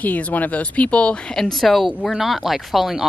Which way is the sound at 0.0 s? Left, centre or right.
Centre.